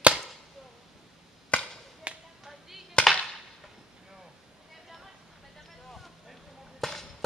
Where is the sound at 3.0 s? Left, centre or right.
Left.